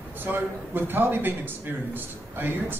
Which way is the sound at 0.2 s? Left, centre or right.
Right.